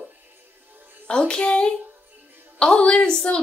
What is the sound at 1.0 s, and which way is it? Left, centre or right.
A woman's voice, centre.